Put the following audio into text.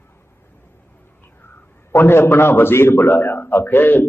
اوہنے اپنا وزیر بلایا، آکھیا۔